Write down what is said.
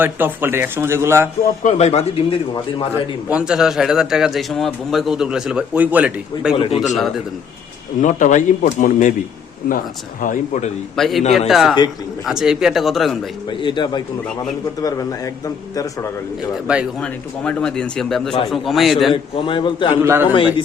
Top quality একসময় যেগুলা top ভাই, মাদি ডিম দিয়ে দিব, মাদির মাজায় ডিম। 50,000 60,000 টাকা যে সময় বোম্বাই কবুতরগুলো ছিল ভাই, ওই কোয়ালিটি ভাই, একটু কবুতর লাড়া দিয়ে দেন। নটটা ভাই ইম্পোর্ট মনে মেবি না। হ্যাঁ, ইম্পোর্টারই। ভাই, এই পেয়ারটা, আচ্ছা, এই পেয়ারটা কত রাখবেন ভাই? ভাই, এটা ভাই কোনো দামাদামি করতে পারবেন না, একদম 1300 টাকা নিতে পারবেন। ভাই, ওখানে একটু কমাই টমাই দিন সিএম ভাই, আপনি সবসময় কমাই দেন। কমাই বলতে আমি একটু লাড়া দেন কমাই। ভাই।